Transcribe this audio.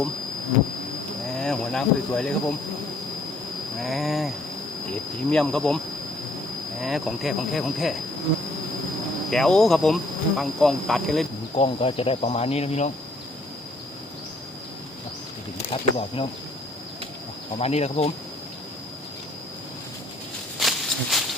แหมหัวน้ำสวยๆเลยครับผม แหมเกรดพรีเมียมครับผม แหมของแท้ของแท้ของแท้ แจ๋วครับผมตั้งกล้องตัดกันเลยกล้องก็จะได้ประมาณนี้นะพี่น้อง จะเห็นชัดหรือเปล่าพี่น้อง ประมาณนี้แหละครับผม